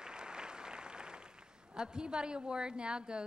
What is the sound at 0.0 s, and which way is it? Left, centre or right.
A man's voice, centre.